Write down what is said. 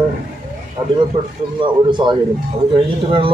അടിമപ്പെടുത്തുന്ന ഒരു സാഹചര്യം അത് കഴിഞ്ഞിട്ട് വേണമല്ലോ.